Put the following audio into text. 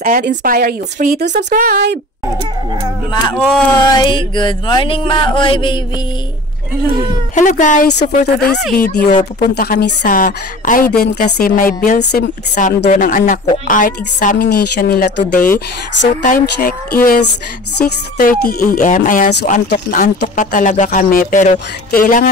And inspire you. It's free to subscribe! Maoy! Good morning, Maoy, baby! Hello guys! So for today's video, pupunta kami sa Aydin kasi may Bilsim exam doon ng anak ko, art examination nila today. So time check is 6:30 a.m. Ayan, so antok na antok pa talaga kami pero kailangan